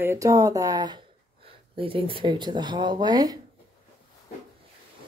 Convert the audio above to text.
A door there leading through to the hallway.